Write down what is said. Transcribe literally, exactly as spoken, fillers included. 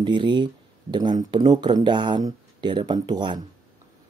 Diri dengan penuh kerendahan di hadapan Tuhan.